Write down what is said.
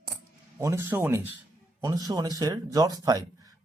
1919, 1919-এর George five.